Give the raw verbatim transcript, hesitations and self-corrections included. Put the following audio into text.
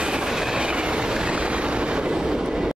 (no speech)